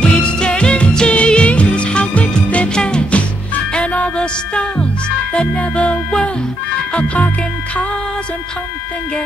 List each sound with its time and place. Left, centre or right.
0.0 s music: left